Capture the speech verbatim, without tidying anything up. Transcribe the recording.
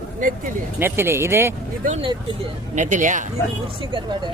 நெத்திலி. நெத்திலி. இது? இதுவும் நெத்திலி. நெத்திலியா? இது உருசி கருவாடு.